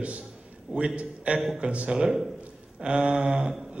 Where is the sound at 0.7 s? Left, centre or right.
Right.